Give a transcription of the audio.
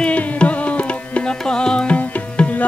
रोक न पाऊं।